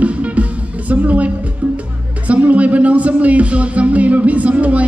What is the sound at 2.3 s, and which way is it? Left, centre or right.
Speech, right.